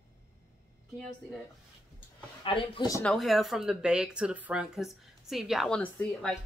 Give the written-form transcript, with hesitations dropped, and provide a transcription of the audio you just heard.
Can y'all see that? I didn't push no hair from the back to the front because, see, if y'all want to see it like